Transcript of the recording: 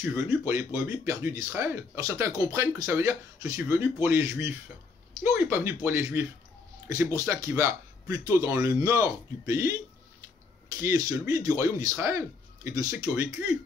Suis venu pour les brebis perdues d'Israël. Alors certains comprennent que ça veut dire je suis venu pour les Juifs. Non, il n'est pas venu pour les Juifs. Et c'est pour cela qu'il va plutôt dans le nord du pays, qui est celui du royaume d'Israël et de ceux qui ont vécu.